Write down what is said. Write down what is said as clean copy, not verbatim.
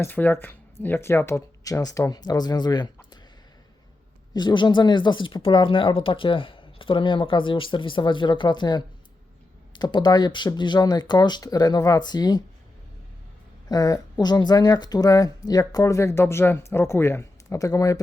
Państwu, jak ja to często rozwiązuję. Jeśli urządzenie jest dosyć popularne albo takie, które miałem okazję już serwisować wielokrotnie, to podaję przybliżony koszt renowacji urządzenia, które jakkolwiek dobrze rokuje. Dlatego moje